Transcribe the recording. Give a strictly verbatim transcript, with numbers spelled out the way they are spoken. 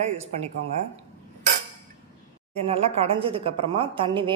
Use பண்ணிக்கோங்க. இது நல்லா கடைஞ்சதுக்கப்புறமா தண்ணி.